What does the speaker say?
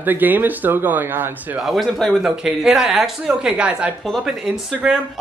The game is still going on too. I wasn't playing with no Katie. And I actually, okay guys, I pulled up an Instagram